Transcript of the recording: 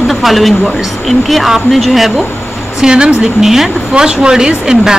The following words, इनके आपने जो है वो सिनोनिम्स लिखने हैं। The first word is.